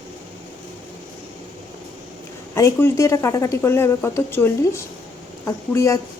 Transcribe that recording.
আর 21 দিয়ে এটা কাটাকাটি করলে হবে কত? 40। আর 20 আর